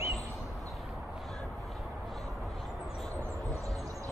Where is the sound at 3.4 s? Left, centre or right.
Right.